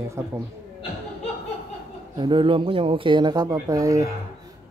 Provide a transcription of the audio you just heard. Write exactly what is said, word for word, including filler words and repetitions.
ครับผม แต่โดยรวมก็ยังโอเคนะครับ เอาไป